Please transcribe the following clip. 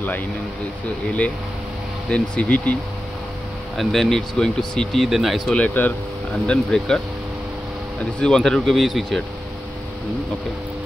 Line and this LA, then CVT, and then it's going to CT, then isolator, and then breaker. And this is 132 kV switchhead. Okay.